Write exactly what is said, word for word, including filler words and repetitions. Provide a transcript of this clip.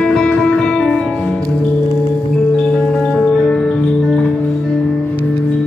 (no speech)